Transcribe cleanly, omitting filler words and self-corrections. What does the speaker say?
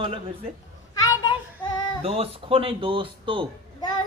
बोलो फिर से। हाय दोस्तों। दोस्तों नहीं, दोस्तों।